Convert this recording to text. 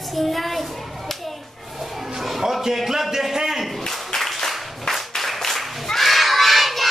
9, 10. Okay, clap the hand.